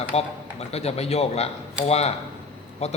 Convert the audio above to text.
ปั๊บมันก็จะไม่โยกละ เพราะว่า